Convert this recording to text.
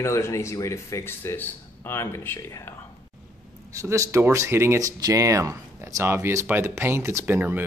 You know there's an easy way to fix this. I'm going to show you how. So this door's hitting its jamb. That's obvious by the paint that's been removed.